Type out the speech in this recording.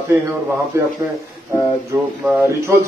हैं और वहाँ पे अपने जो रिचुअल्स।